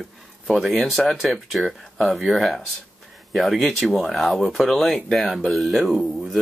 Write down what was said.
For the inside temperature of your house. You ought to get you one. I will put a link down below the